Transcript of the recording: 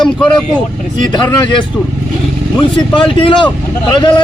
కొరకు ఈ ధర్నా చేస్తున్నారు. మున్సిపాలిటీలో ప్రజల.